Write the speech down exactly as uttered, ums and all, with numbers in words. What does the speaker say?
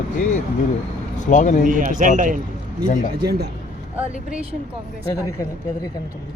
మీరు స్లోగన్ ఏం చెప్పి అజెండా ఏంటి? Agenda. Agenda. Liberation Congress. పేదరికాన్ని పేదరికాన్ని.